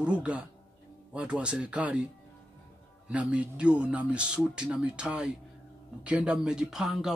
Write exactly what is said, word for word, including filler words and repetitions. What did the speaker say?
Vuruga watu wa serikali na mijuu na misuti na mitai, mkienda mmejipanga.